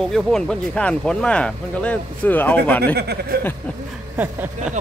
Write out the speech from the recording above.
กอยู่พุ่นเพิ่นขี้ข้านขนมาเพิ่นก็เลยซื้อเอาบัดนี้